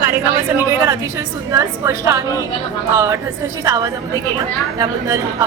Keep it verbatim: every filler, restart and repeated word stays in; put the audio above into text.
कार्यक्रमाचं निवेदन अतिशय सुंदर, स्पष्ट आणि अ, ठसठशीत आवाजामध्ये केलं, त्याबद्दल.